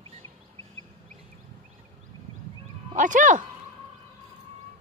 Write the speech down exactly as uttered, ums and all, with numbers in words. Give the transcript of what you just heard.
अच्छा।